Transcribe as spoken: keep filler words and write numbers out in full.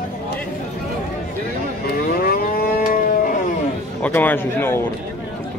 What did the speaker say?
Aka, mana shuni og'ir.